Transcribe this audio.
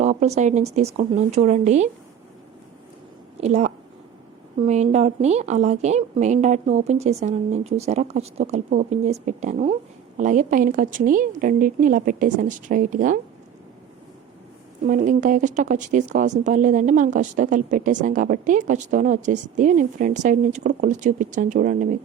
లోపల సైడ్ నుంచి తీసుకుంటున్నాను చూడండి. ఇలా మెయిన్ డాట్ని అలాగే మెయిన్ డాట్ని ఓపెన్ చేశాను నేను, చూసారా, ఖర్చుతో కలిపి ఓపెన్ చేసి పెట్టాను. అలాగే పైన ఖర్చుని రెండింటిని ఇలా పెట్టేశాను స్ట్రైట్గా. మనకి ఇంకా ఎక్స్ట్రా ఖర్చు తీసుకోవాల్సిన పని లేదండి, మనం ఖర్చుతో కలిపి పెట్టేసాం కాబట్టి ఖర్చుతోనే వచ్చేసింది. నేను ఫ్రంట్ సైడ్ నుంచి కూడా కొలిసి చూపించాను చూడండి మీకు.